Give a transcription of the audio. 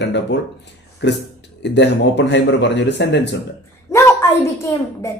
കണ്ടപ്പോൾ ഇദ്ദേഹം ഓപ്പൺഹൈമർ പറഞ്ഞൊരു സെന്റൻസ് ഉണ്ട്. Now I became dead.